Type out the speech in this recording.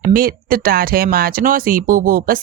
အမေ့သေတ္တာထဲမှာ ကျွန်တော့်ဆီပို့ဖို့ ပိုက်ဆ